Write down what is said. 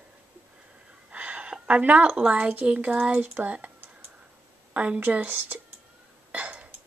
I'm not lagging, guys, but I'm just...